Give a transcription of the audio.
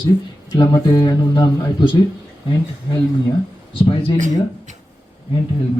છે, એટલા માટે એનું નામ આપ્યું છે એન્ટ હેલ્મિયા, સ્પાઇઝેલિયા એન્ટ હેલ્મિયા.